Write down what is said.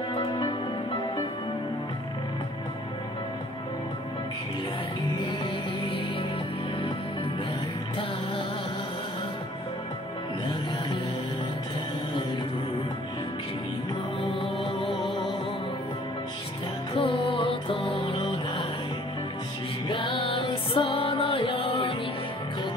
嫌い泣いた流れてる君もしたことのない違うそのように。